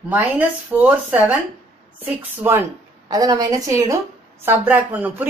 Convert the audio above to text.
-4761. அதை நம்ம என்ன செய்யணும்? சப்ராக்ட் பண்ணணும்.